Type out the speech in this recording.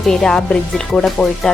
പേര് ആ ബ്രിഡ്ജിൽ കൂടെ പോയിട്ട്.